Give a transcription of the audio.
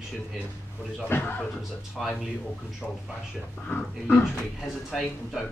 In what is often referred to as a timely or controlled fashion. They literally hesitate and don't.